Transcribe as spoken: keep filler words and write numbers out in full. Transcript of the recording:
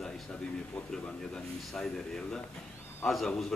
I sad im je potreban jedan insajder, jel da? A za uzvrat.